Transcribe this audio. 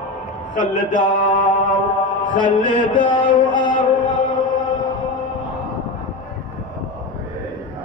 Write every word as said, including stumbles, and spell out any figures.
خلدوا خلدوا.